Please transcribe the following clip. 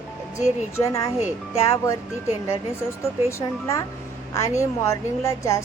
जे रिजन आहे त्यावरती टेंडरनेस असतो पेशंटला आणि मॉर्निंगला जास्त.